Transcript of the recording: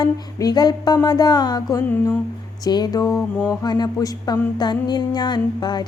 വികൽപ്പമതാകുന്നു. ചേതോ മോഹന പുഷ്പം തന്നിൽ ഞാൻ.